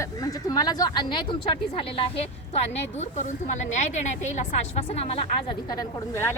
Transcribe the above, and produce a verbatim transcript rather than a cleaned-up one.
म्हणजे तुम्हाला जो अन्याय तुमच्यावरती झालेला आहे तो अन्याय दूर करून तुम्हाला न्याय देण्यात येईल, असं आश्वासन आम्हाला आज अधिकाऱ्यांकडून मिळालं.